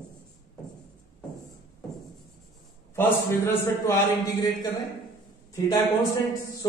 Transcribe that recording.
First with respect to r integrate कर रहे हैं, theta constant, so.